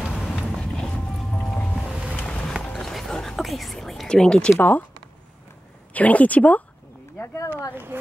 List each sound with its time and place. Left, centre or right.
0.6 s boat: centre
2.1 s vehicle: left
2.6 s whispering: centre
4.1 s speech: centre
4.6 s speech: left
5.9 s speech: left
7.2 s a sound: left
7.9 s speech: right